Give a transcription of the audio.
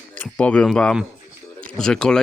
Powiem wam, że kolejny.